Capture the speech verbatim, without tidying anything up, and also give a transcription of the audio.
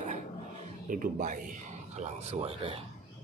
ดูใบกำลังสวยเลย